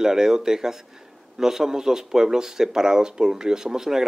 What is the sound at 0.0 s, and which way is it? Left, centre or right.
Speech, centre.